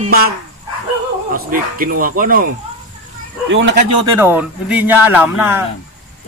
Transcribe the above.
Bag. Tapos di kinuha ko ano. Yung naka-duty doon, hindi niya alam na.